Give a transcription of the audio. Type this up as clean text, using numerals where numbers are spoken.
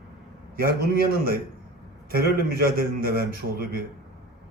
Yani bunun yanında terörle mücadelenin de vermiş olduğu bir